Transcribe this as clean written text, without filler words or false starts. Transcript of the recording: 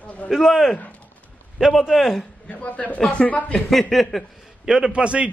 Izle! Jebote! Jebote, pas mati. Jebote, pasić.